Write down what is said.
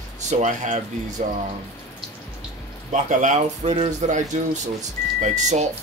So I have these bacalao fritters that I do. So it's like salt.